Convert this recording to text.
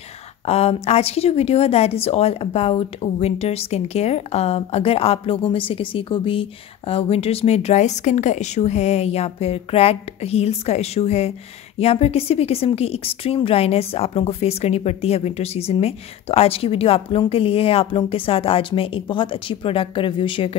आज की जो वीडियो है, that is all about winter skin care। अगर आप लोगों में से किसी को भी विंटर्स में ड्राई स्किन का इशू है या फिर क्रैक्ड हील्स का इशू है या फिर किसी भी किस्म की एक्सट्रीम ड्राइनेस आप लोगों को फेस करनी पड़ती है विंटर सीज़न में, तो आज की वीडियो आप लोगों के लिए है। आप लोगों के साथ आज मैं एक बहुत अच्छी प्रोडक्ट का रिव्यू शेयर।